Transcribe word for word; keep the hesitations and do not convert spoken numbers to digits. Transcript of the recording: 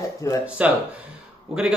To it. So we're gonna go.